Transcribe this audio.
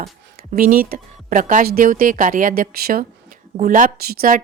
विनीत प्रकाश देवते कार्याध्यक्ष, गुलाब चिचाट.